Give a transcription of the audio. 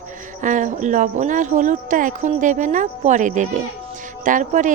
আর লবণ আর হলুদটা এখন দেবে না, পরে দেবে। তারপরে।